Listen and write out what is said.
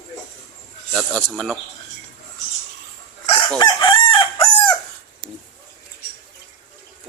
Shout out sa manok. Pukaw.